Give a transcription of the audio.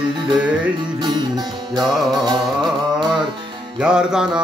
Leyli yar, yardan.